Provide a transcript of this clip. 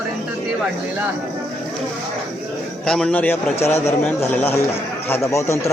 पर्यंत ते वाढलेलं आहे. काय म्हणणार, या प्रचारादरम्यान झालेला हल्ला हा दबावतंत्र?